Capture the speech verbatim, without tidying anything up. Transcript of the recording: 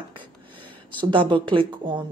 So double click on.